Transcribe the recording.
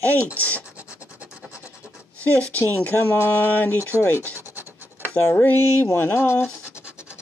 8. 15, come on, Detroit. 3, 1 off.